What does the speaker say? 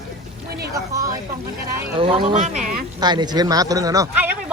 มื้อนี้ก็คอยปองกันก็ได้ โอ้ ขอมาแหม ไอ้นี่จะเป็นหมาตัวหนึงอะเนาะ ไอ้ยังไป